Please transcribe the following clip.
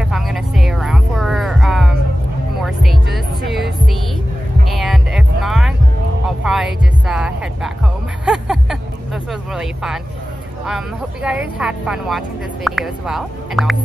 If I'm gonna stay around for more stages to see, and if not, I'll probably just head back home. This was really fun. Hope you guys had fun watching this video as well, and I'll